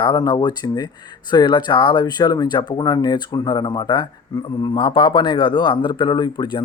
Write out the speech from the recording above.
చాలా నవ్వు వచ్చింది. సో ఇలా చాలా విషయాలు మేము చెప్పకుండా నేర్చుకుంటున్నారన్నమాట. మా పాపనే కాదు, అందరి పిల్లలు ఇప్పుడు.